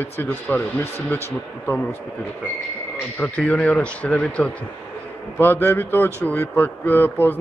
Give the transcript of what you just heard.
Cilj ostvario. Mislim da ćemo u tome uspeti do kraja. Protiv juniora ćete debitovati? Pa debitovaću, ipak poznajem.